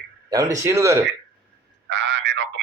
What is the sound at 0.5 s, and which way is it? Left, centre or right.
Speech, centre.